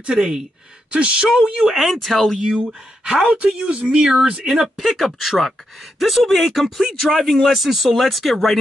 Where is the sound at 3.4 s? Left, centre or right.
Right.